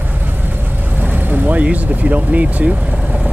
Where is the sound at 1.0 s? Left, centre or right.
Right.